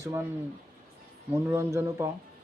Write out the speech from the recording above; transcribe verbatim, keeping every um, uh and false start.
কিছুমান মনোৰঞ্জনো পাওঁ।